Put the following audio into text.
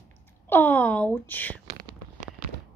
Ouch.